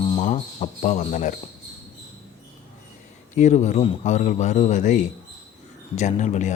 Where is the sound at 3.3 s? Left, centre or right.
Left.